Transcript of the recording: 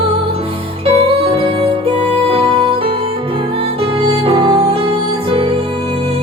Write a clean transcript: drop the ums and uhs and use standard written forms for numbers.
모든 게 아득하게 멀어지고.